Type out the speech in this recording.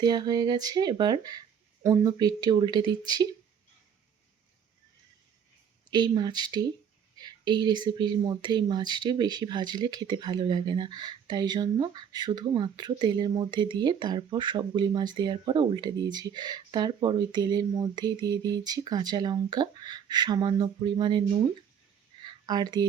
দেওয়া হয়ে গেছে, এবার অন্য পিঠটি উল্টে দিচ্ছি। এই রেসিপির মধ্যে এই মাছটি বেশি ভাজলে খেতে ভালো লাগে না, তাই জন্য শুধুমাত্র তেলের মধ্যে দিয়ে তারপর সবগুলি মাছ দেওয়ার পরে উল্টে দিয়েছি। তারপর ওই তেলের মধ্যেই দিয়ে দিয়েছি কাঁচা লঙ্কা, সামান্য পরিমাণে নুন, আর দিয়ে